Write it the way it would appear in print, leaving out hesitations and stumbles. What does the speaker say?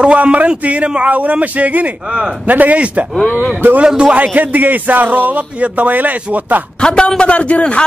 War waa marantiina mucaawino ma sheegine, na dhegaysta. Dawladdu waxay ka digaysaa roobab iyo dabayle iswata. Haddaan badar jirin.